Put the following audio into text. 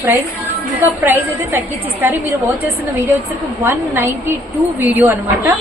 Price. ఇంకా price అయితే తగ్గించిస్తారు. మీరు వాచ్ చేస్తున్న వీడియో వచ్చేసరికి 192 వీడియో అనమాట.